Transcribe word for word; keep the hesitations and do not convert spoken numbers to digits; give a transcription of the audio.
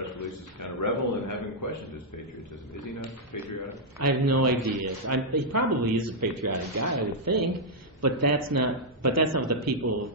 Releases kind of revel in having questioned his patriotism. Is he not patriotic? I have no idea. I, he probably is a patriotic guy, I would think, but that's not. But that's not what the people.